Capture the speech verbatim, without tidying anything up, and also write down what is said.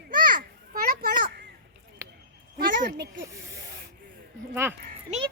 பழம் பழம் பழம் ஒரு நெக்கு. வா. நீ.